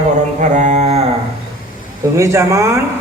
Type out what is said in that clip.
goron para. Tumi jemon